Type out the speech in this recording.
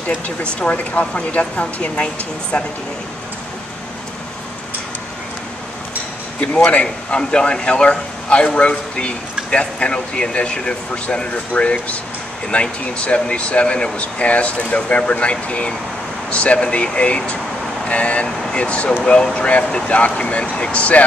To restore the California death penalty in 1978. Good morning. I'm Don Heller. I wrote the death penalty initiative for Senator Briggs in 1977. It was passed in November 1978, and it's a well-drafted document, except